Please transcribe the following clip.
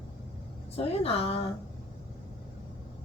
서윤아.